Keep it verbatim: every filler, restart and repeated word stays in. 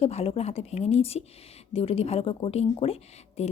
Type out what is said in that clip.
ভালো করে হাতে ভেঙে নিয়েছি, দিয়ে ওটা দিয়ে ভালো করে কোটিং করে তেল।